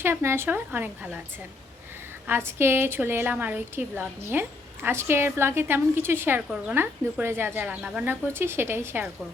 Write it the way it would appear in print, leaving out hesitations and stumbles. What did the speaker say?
আপনারা সবাই অনেক ভালো আছেন। আজকে চলে এলাম আরও একটি ব্লগ নিয়ে। আজকের ব্লগে তেমন কিছু শেয়ার করব না, দুপুরে যা যা রান্নাবান্না করছি সেটাই শেয়ার করব।